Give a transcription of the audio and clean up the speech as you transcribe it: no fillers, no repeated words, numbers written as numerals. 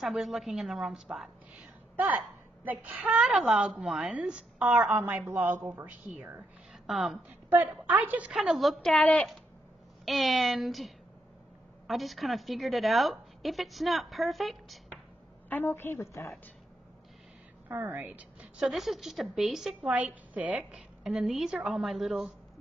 I was looking in the wrong spot. But the catalog ones are on my blog over here. But I just kind of looked at it and I just kind of figured it out. If it's not perfect, I'm okay with that. All right. So this is just a basic white thick. And then these are all my little